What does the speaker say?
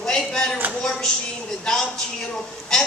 Way better war machine than Don Cheadle.